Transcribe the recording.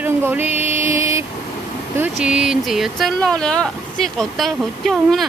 Rong gọi đi tứ chi chỉ chơi lo nữa, chỉ có tay hỗ trợ nè.